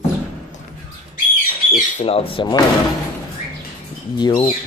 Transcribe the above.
Esse final de semana e eu